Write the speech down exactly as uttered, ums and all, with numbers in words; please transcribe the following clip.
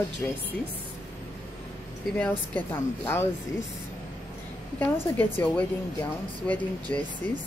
Dresses, female skirt and blouses. You can also get your wedding gowns, wedding dresses.